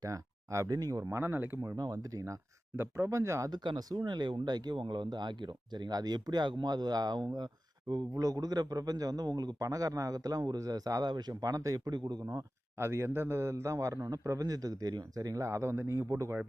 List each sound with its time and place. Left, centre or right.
0.0 s a man's voice: right
1.1 s speech: right
1.7 s a man's voice: right
2.7 s a man's voice: right
3.5 s speech: right
8.1 s a man's voice: right
11.1 s a man's voice: right
11.9 s speech: right
12.8 s a man's voice: right